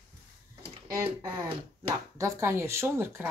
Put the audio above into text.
En nou, dat kan je zonder